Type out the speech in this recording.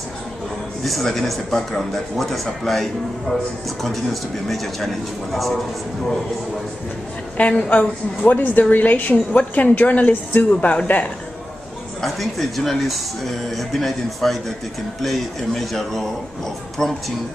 This is against a background that water supply continues to be a major challenge for the cities. And what is the relation? What can journalists do about that? I think the journalists have been identified that they can play a major role of prompting.